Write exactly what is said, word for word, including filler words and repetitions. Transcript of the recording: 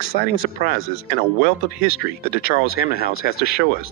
Exciting surprises and a wealth of history that the Charles Hammond House has to show us.